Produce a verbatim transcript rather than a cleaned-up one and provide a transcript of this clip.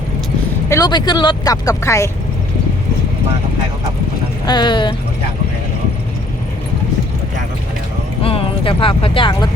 ไม่รู้ไปขึ้นรถกลับกับใคร มากับใครเขากลับกับคนนั้น เออ เขาจ้างเขาไปแล้วเนาะเขาจ้างเขาไปแล้วเนาะ อืมเจะภาพเขาจ้างรถ